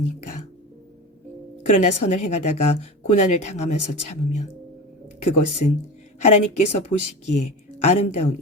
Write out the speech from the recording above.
그러나 선을 행하다가 고난을 당하면서 참으면 그것은 하나님께서 보시기에 아름다운